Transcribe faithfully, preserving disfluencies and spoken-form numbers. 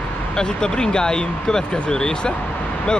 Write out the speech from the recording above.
Ez itt a bringáim következő része. Meg.